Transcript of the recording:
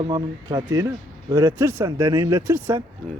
Almanın pratiğini öğretirsen, deneyimletirsen. Evet.